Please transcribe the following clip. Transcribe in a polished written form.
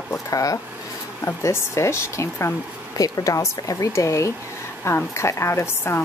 Replica of this fish came from Paperdolls for Everyday, cut out of some